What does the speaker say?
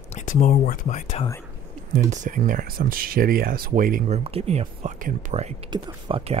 It's more worth my time than sitting there in some shitty ass waiting room. Give me a fucking break. Get the fuck out.